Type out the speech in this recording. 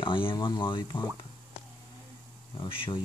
I am on Lollipop. I'll show you.